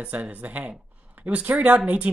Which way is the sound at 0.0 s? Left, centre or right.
Right.